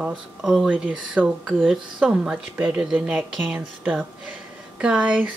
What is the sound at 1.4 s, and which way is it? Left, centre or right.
Speech, centre.